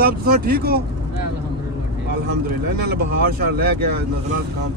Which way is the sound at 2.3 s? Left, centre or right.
Right.